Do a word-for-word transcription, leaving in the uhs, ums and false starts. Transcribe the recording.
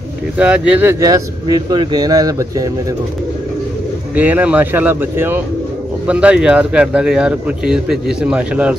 ठीक है। जेह्दे जैस वीर कोल गए ना, एह्दे बच्चे मेरे कोल गए ना, माशाल्लाह बच्चे, ओह् बंदा याद करदा कि यार कोई चीज़ भेजी सी माशाल्लाह।